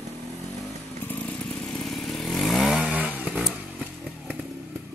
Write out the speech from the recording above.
(no speech)